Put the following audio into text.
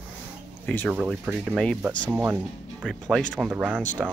These are really pretty to me, but someone replaced one of the rhinestones.